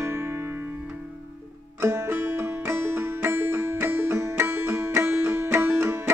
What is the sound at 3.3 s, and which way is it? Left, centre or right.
Music, right.